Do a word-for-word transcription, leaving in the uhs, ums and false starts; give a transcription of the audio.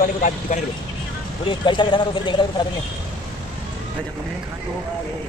वाले को दिखाने के लिए। मुझे गाड़ी स्टार्ट करना तो फिर देखा था खराब नहीं। जब मैं खाटू वाले।